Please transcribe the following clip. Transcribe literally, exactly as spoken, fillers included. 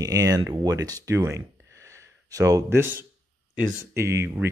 And what it's doing. So this is a